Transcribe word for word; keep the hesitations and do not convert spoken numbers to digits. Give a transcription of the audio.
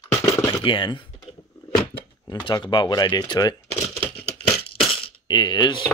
Again, let me talk about what I did to it. Is.